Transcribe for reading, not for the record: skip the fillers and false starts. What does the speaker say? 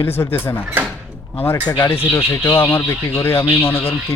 চলতেছে না। আমার একটা গাড়ি ছিল, সেটাও আমার বিক্রি করে আমি মনে করেন।